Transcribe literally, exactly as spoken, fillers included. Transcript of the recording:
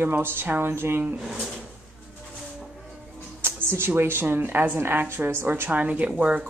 Your most challenging situation as an actress, or trying to get work?